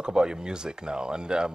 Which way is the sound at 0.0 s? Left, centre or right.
Right.